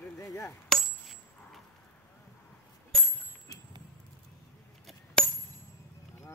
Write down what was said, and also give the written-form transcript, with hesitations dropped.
Yeah.